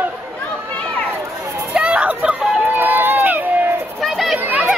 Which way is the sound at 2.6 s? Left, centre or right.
Right.